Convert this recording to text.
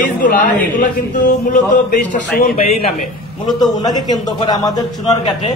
এগুলা কিন্তু মূলত ব্যারিস্টার সুমন ভাই নামে, মূলত উনাকে কেন্দ্র করে আমাদের চুনারুঘাটে।